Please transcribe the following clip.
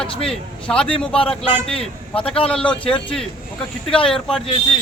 లక్ష్మి, షాదీ ముబారక్ లాంటి పథకాలలో చేర్చి ఒక కిట్గా ఏర్పాటు చేసి.